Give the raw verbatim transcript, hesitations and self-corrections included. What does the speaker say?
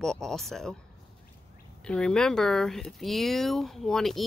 Also. And remember, if you want to eat